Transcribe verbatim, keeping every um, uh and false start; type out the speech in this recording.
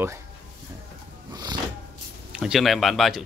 Chiếc này em bán ba triệu.